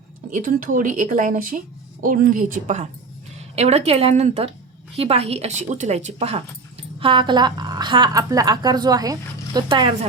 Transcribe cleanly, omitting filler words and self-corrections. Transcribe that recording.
इथून थोडी एक लाईन अशी ओढून घ्यायची. पहा, एवढं केल्यानंतर ही बाही अशी उचलायची. पहा, हा आपला आकार जो आहे तो तयार झाला.